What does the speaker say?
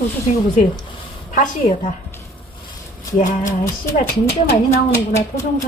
옥수수 이거 보세요. 다 씨예요, 다. 이야, 씨가 진짜 많이 나오는구나, 토종사.